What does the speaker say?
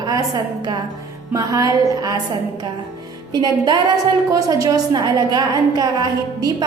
Asan ka? Mahal, asan ka? Pinagdarasal ko sa Diyos na alagaan ka kahit di pa.